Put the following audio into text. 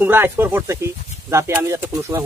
তোমরা আইজকর পর থাকি যাতে আমি যাতে কোনো সময়।